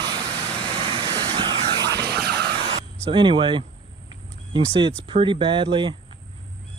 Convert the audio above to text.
So anyway, you can see it's pretty badly.